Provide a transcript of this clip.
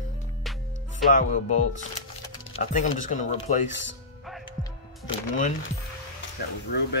Flywheel bolts. I think I'm just gonna replace the one that was real bad.